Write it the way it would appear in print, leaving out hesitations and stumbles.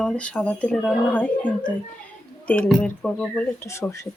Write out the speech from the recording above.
আমাদের সাদা তেলে রান্না হয়, কিন্তু তেল বের করবো বলে একটু সর্ষের।